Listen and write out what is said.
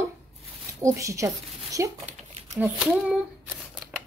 Общий чек на сумму.